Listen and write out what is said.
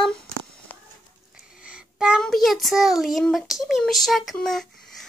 Ben bu yatağı alayım. Bakayım yumuşak mı?